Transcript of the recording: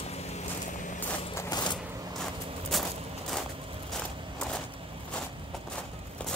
(no speech)